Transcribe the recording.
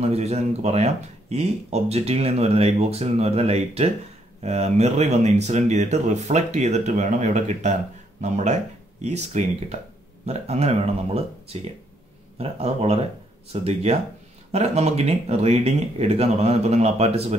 എന്നൊക്കെ ചോദിച്ചാൽ നിങ്ങൾക്ക് പറയാം, ഈ ഒബ്ജക്റ്റിൽ നിന്ന് വരുന്ന ലൈറ്റ് ബോക്സിൽ നിന്ന് വരുന്ന ലൈറ്റ് മിററിൽ വന്ന് ഇൻസിഡൻറ്റ് ചെയ്തിട്ട് റിഫ്ലക്റ്റ് ചെയ്തിട്ട് വേണം എവിടെ കിട്ടാൻ, നമ്മുടെ ഈ സ്ക്രീനിൽ കിട്ടാൻ. അന്നേരം അങ്ങനെ വേണം നമ്മൾ ചെയ്യാൻ. അന്നേരം അത് വളരെ ശ്രദ്ധിക്കുക. അന്നേരം നമുക്കിനി റീഡിങ് എടുക്കാൻ തുടങ്ങാം. ഇപ്പോൾ നിങ്ങൾ അപ്പാറ്റസ്.